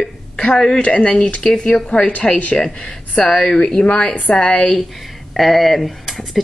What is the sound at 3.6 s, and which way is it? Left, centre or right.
Speech, left.